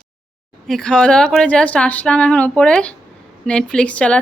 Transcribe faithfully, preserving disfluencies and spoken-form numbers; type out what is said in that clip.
এই খাওয়া দাওয়া করে জাস্ট আসলাম এখন ওপরে, নেটফ্লিক্স চালা।